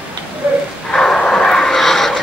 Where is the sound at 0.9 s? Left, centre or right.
Centre.